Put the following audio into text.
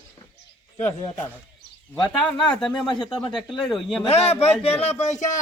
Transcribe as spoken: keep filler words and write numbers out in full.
ચો છે તારો? બતાવો ના, તમે અમારા ખેતરમાં ટ્રેક્ટર લઈ લો અહીંયા. ના ભાઈ, પેલા પૈસા.